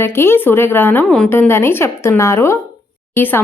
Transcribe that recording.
సూర్యగ్రహణం ఉంటుందని చెప్తున్నారు. ఈ.